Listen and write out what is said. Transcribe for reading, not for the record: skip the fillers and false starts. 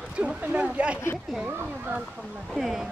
Hej och välkomna. Hej.